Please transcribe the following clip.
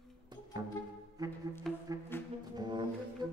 (no speech)